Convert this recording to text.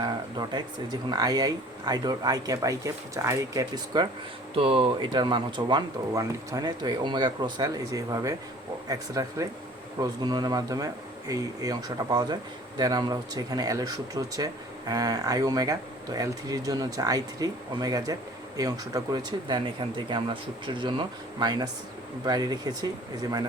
Dot x, যখন I I I dot I cap I cap হচ্ছে I cap square. তো এটার মান হচ্ছে ওয়ান, তো ওয়ান লিখতে হয় না। তো এই ওমেগা ক্রস এল, এই যে এভাবে এক্স রাখলে ক্রস গুণনের মাধ্যমে এই অংশটা পাওয়া যায়। দেন আমরা হচ্ছে এখানে এল এর সূত্র হচ্ছে I omega, তো এল থ্রির জন্য হচ্ছে I three omega Z, এই অংশটা করেছি। দেন এখান থেকে আমরা সূত্রের জন্য মাইনাস বাইরে রেখেছি, এই যে মাইনাস।